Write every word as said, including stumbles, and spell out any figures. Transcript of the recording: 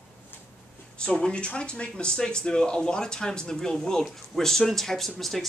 So when you're trying to make mistakes, there are a lot of times in the real world where certain types of mistakes